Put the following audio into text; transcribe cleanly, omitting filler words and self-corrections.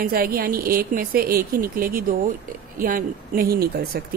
आएगी, यानी एक में से एक ही निकलेगी, दो या नहीं निकल सकती।